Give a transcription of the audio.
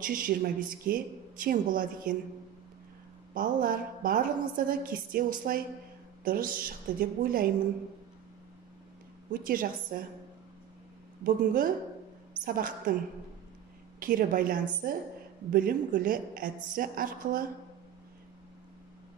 125-ке тең болады екен. Балалар, барлығыңызда да кесте осылай дұрыс шықты деп ойлаймын. Өте жақсы. Бүгінгі сабақтың кері байланысы білім гүлі әдісі арқылы.